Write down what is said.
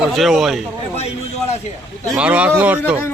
જે હોય, મારો હાથ ન અડતો.